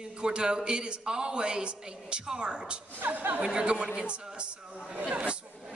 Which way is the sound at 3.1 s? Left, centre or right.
Right.